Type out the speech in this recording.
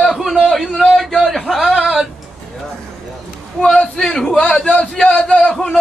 أخونا ينرقى الحال. وسير هو هذا سيادة أخونا.